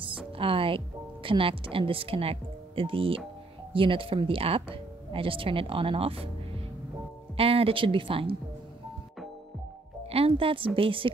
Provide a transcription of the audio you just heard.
I connect and disconnect the unit from the app. I just turn it on and off, and it should be fine. And that's basically